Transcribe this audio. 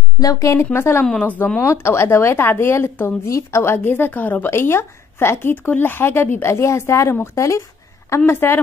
لو كانت مثلا منظمات أو أدوات عادية للتنظيف أو أجهزة كهربائية فأكيد كل حاجة بيبقى ليها سعر مختلف. اما سعر.